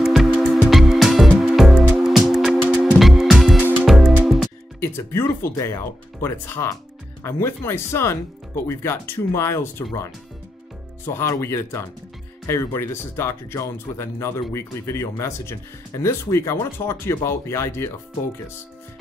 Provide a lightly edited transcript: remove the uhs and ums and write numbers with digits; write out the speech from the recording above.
It's a beautiful day out, but it's hot. I'm with my son, but we've got 2 miles to run. So how do we get it done? Hey everybody, this is Dr. Jones with another weekly video message. And this week I want to talk to you about the idea of focus.